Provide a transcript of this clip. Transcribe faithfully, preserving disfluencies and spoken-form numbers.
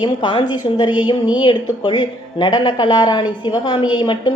காஞ்சி சுந்தரியையும் நீ எடுத்துக்கொள். நடன கலாராணி சிவகாமியை மட்டும்.